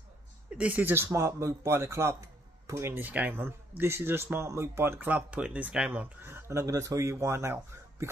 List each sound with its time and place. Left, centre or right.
0.5 s speech: centre
0.9 s speech: right
3.0 s speech: right
6.2 s speech: right